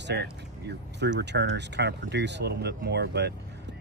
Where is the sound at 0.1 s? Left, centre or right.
Right.